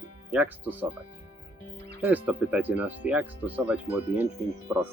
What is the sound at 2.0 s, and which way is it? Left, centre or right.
Speech, centre.